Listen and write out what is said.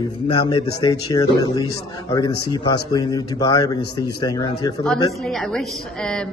You've now made the stage here in the Middle East. Are we going to see you possibly in Dubai? Are we going to see you staying around here for a little bit? Honestly, I wish.